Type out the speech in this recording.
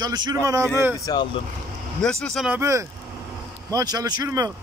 Çalışıyorum ben abi. Yeni elbise aldım. Nasılsın abi? Ben çalışıyorum.